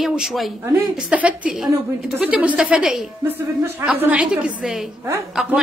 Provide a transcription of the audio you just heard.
وشوية. أنا؟ استفدتي إيه؟ أنا وبنتي. انت كنت مستفادة إيه؟ ما استفدناش حاجة. اقنعتك إزاي؟ ها؟